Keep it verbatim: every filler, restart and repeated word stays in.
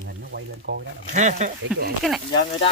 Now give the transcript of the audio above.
Hình nó quay lên coi đó. Cái này. Giờ người ta.